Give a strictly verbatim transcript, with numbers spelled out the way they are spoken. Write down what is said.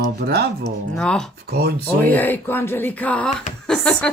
Brawo. No. W końcu. Ojejku, Angelika.